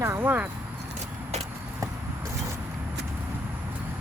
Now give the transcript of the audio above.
หนาวมาก